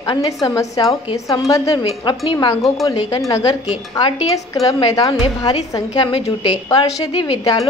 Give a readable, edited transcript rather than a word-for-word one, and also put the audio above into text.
अन्य समस्याओं के संबंध में अपनी मांगों को लेकर नगर के RTS club मैदान में भारी संख्या में जुटे। पार्षदी विद्यालयों।